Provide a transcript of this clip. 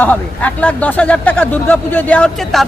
হবে। 1,10,000 টাকা দুর্গাপুজো দেওয়া হচ্ছে, তার।